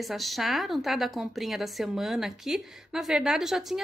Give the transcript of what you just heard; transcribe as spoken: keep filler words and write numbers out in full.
Acharam, tá? Da comprinha da semana aqui. Na verdade, eu já tinha